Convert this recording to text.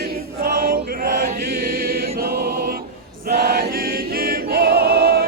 За Україну, за її волю.